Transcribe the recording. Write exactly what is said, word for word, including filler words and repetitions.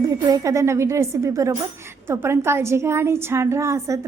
भेटू एखाद्या नवीन रेसिपीबरोबर. तोपर्यंत काळजी घ्या आणि छान राहा, हसत.